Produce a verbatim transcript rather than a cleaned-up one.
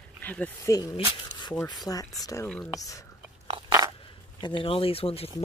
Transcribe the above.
I have a thing for flat stones. And then all these ones with